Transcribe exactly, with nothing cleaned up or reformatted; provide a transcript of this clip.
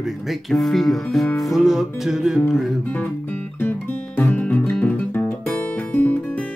Make you feel full up to the brim.